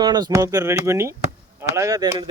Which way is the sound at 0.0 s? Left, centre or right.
Centre.